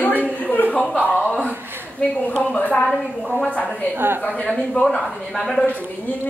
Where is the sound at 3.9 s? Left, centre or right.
Right.